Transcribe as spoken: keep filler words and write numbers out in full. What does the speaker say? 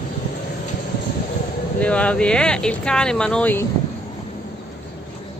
Leo è il cane, ma noi.